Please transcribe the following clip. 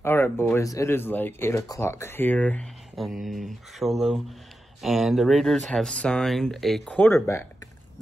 All right, boys, it is like 8 o'clock here in Show Low, and the Raiders have signed a quarterback.